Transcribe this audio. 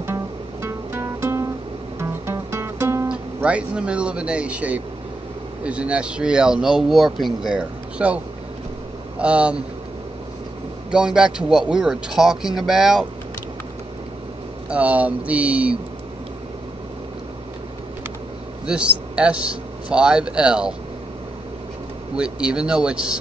Right in the middle of an A shape is an S3L, no warping there. So, going back to what we were talking about, this S5L, even though it's